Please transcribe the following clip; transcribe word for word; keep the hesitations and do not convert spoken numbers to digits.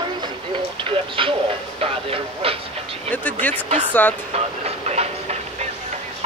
Это детский сад.